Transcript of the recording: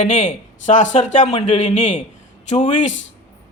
सासरच्या मंडळींनी 24.